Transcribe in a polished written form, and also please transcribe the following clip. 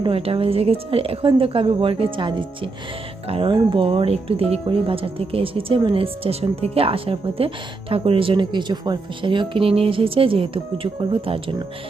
9টা বেজে গেছে। আর এখন দেখো আমি বরকে চা দিচ্ছি, কারণ বর একটু দেরি করে বাজার থেকে এসেছে, মানে স্টেশন থেকে আসার পথে ঠাকুরের জন্য কিছু ফল ফসারিও কিনে নিয়ে এসেছে, যেহেতু পুজো করবো তার জন্য।